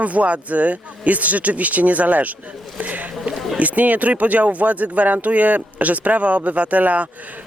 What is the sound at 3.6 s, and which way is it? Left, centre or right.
A man's voice, right.